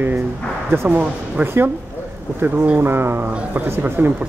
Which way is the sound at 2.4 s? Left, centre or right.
Right.